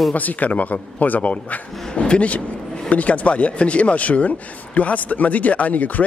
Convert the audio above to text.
Was ich gerne mache, Häuser bauen. Finde ich, bin ich ganz bei dir, finde ich immer schön. Du hast, man sieht ja einige